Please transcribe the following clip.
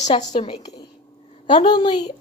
Sets they're making. Not only